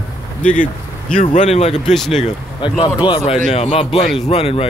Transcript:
Nigga, you're running like a bitch, nigga. Like my blunt right now. My blunt is running right.